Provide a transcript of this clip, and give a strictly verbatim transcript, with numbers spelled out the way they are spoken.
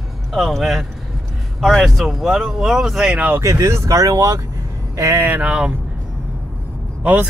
Oh man. All right, so what, what I was saying? Oh, okay, this is Garden Walk, and um, I was